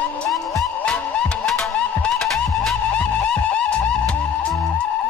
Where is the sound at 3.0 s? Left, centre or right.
Centre.